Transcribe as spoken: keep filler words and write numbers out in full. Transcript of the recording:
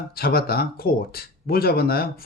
잡았다. Caught. 뭘 잡았나요?